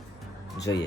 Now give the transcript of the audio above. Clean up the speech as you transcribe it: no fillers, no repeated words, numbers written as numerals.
જોઈએ.